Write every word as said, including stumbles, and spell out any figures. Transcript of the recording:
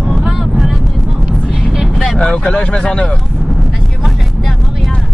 On rentre à la maison. Ben, Euh, au collège Maisonneuve. Parce que moi, j'habitais à Montréal.